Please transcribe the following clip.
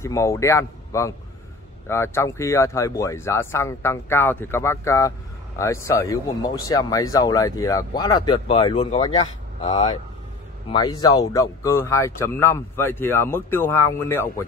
Thì màu đen. Vâng. Trong khi thời buổi giá xăng tăng cao thì các bác sở hữu một mẫu xe máy dầu này thì là quá là tuyệt vời luôn các bác nhá. Đấy. Máy dầu động cơ 2.5. Vậy thì mức tiêu hao nguyên liệu của